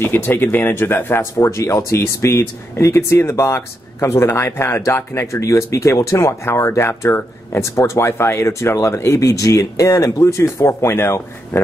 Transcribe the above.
You can take advantage of that fast 4G LTE speeds, and you can see in the box, comes with an iPad, a dock connector to USB cable, 10-watt power adapter, and supports Wi-Fi 802.11 A, B, G, and N, and Bluetooth 4.0. And then